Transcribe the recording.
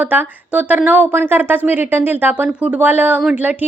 होता तो तर न ओपन करताच मी रिटर्न दिलता, पण फुटबॉल म्हटलं ठीक.